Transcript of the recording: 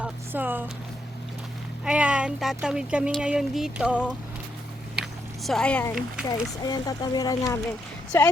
So, ayan, tatawid kami ngayon dito. So, ayan, guys, ayan, tatawiran namin. So,